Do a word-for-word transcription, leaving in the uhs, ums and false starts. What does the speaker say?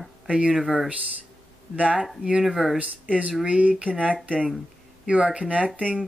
a universe. That universe is reconnecting. You are connecting.